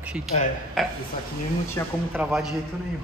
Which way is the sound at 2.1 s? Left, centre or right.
Centre.